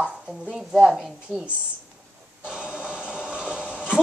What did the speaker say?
And leave them in peace.